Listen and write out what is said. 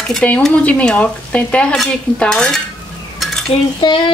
Aqui tem humus de minhoca, tem terra de quintal. Tem terra.